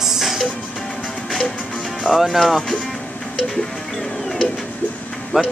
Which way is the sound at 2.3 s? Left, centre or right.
Centre.